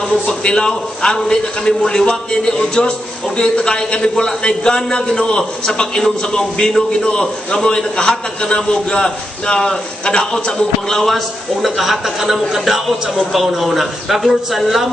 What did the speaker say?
Among pagtilaw aron di na kami muliwat ini, o Dios, o di tagay kami wala na gana, Ginoo, sa pag-inom sa maong bino, Ginoo, nga mo'y nakahatag kanamo na kadaot sa among panglawas o nakahatag kanamo kadaot sa among panghunahuna. Kag Lord, salamat.